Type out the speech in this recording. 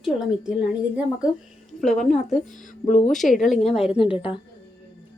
ഉള്ള മെറ്റീരിയലാണ്. ഇതിന്റെ നമുക്ക് ഫ്ലവറിനകത്ത് ബ്ലൂ ഷെയ്ഡുകൾ ഇങ്ങനെ വരുന്നുണ്ട് കേട്ടോ.